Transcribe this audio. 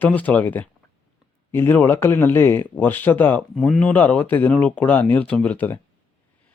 ಸ್ಥಳವಿದೆ. ಇಲ್ಲಿರುವ ಒಳಕಲ್ಲಿನಲ್ಲಿ ವರ್ಷದ 365 ದಿನಗಳೂ ಕೂಡ ನೀರು ತುಂಬಿರುತ್ತದೆ.